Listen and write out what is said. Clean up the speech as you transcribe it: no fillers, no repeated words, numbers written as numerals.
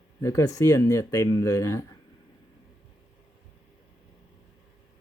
แล้วก็เสี้ยนเนี่ยเต็มเลยนะฮะ